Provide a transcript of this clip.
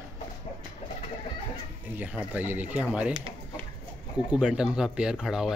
यहाँ पर ये देखिए हमारे कुकू बेंटम का पेयर खड़ा हुआ है।